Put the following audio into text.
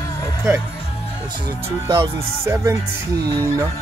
Okay, this is a 2017.